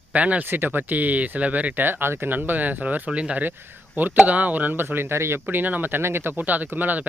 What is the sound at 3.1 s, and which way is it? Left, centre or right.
Speech, right.